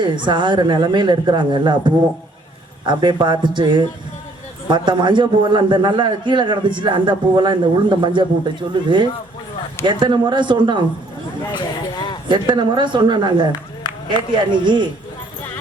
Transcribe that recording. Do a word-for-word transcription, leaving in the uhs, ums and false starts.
சாகிற நிலமையில இருக்கிறாங்க எல்லா பூவும். அப்படியே பார்த்துட்டு மற்ற மஞ்சள் பூவெல்லாம் அந்த நல்லா கீழே கிடந்துச்சுல அந்த பூவெல்லாம் இந்த உளுந்த மஞ்சள் பூட்ட சொல்லுது, எத்தனை முறை சொன்னோம், எத்தனை முறை சொன்னோம் நாங்கள், கேட்டியா நீ?